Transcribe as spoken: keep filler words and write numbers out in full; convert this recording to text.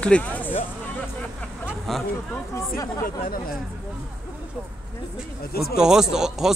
Klick. Ja. Aha. siebenhundertneunundneunzig. Und da hast, hast